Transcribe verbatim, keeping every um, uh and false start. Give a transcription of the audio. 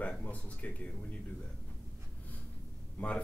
Back muscles kick in when you do that. Might.